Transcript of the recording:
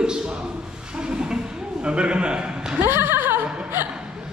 Hampir kena.